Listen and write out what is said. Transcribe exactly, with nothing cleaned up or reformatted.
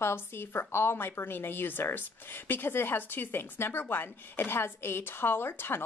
twelve C for all my Bernina users because it has two things. Number one, it has a taller tunnel.